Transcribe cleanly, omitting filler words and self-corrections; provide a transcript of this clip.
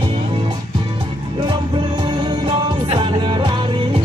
ลมพลือน้องสันรารี